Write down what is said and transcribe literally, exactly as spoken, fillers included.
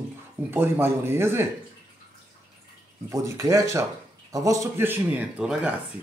Un po' di maionese, un po' di ketchup, a vostro piacimento, ragazzi.